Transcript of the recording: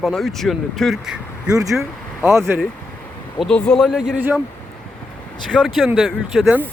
Bana üç yönlü Türk, Gürcü, Azeri. O dozvalayla gireceğim. Çıkarken de ülkeden.